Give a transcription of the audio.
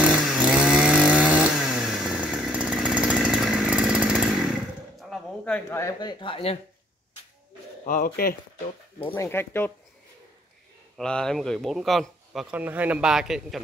Đó là 4 cây. Rồi em có điện thoại nha. Rồi ok, chốt 4 anh khách chốt là em gửi 4 con và con 253 kia cũng chuẩn.